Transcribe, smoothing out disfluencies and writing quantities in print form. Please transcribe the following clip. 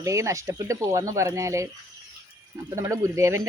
നഷ്ടപ്പെട്ടു പോവാന്ന് പറഞ്ഞാൽ, അപ്പം നമ്മുടെ ഗുരുദേവന്റെ.